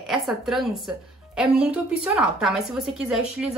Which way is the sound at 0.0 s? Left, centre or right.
Centre.